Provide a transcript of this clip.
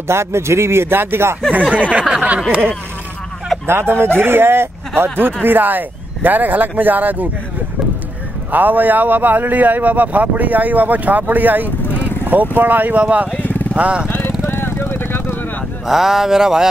दांत में झिरी भी है, दांत दिखा। दांतों में झिरी है और दूध पी रहा है, डायरेक्ट हलक में जा रहा है दूध। आओ भाई आओ बाबा, हलड़ी आई बाबा, फापड़ी आई बाबा, छापड़ी आई, खोपड़ आई बाबा। हाँ हाँ मेरा भाई।